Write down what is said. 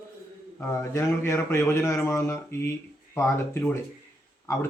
ജനങ്ങൾക്ക് ഏറെ പ്രയോജനകരമാകുന്ന ഈ പാലത്തിലൂടെ. അവിടെ.